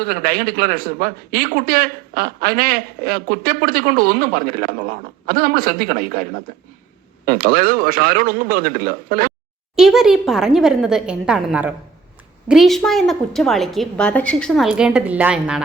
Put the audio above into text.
Dying declaration ഈ കുട്ടിയെ അതിനെ കുറ്റപ്പെടുത്തിക്കൊണ്ട് ഒന്നും പറഞ്ഞിട്ടില്ല എന്നുള്ളതാണ്. അത് നമ്മൾ ശ്രദ്ധിക്കണം ഈ കാര്യത്തെ. അതായത് ഷാരോൺ ഒന്നും പറഞ്ഞിട്ടില്ല അല്ലെ? ഇവർ ഈ പറഞ്ഞു വരുന്നത് എന്താണെന്നറിയോ? ഗ്രീഷ്മ എന്ന കുറ്റവാളിക്ക് വധശിക്ഷ നൽകേണ്ടതില്ല എന്നാണ്.